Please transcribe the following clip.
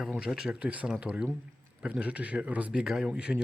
Ciekawą rzecz, jak tutaj w sanatorium pewne rzeczy się rozbiegają i się nie